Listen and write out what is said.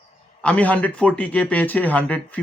আমি 140K পেয়েছে, 150।